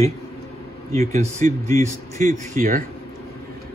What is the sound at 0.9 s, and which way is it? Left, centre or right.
Speech, right.